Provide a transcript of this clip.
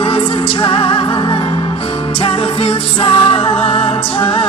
Is a traveler, Tenterfield saddle.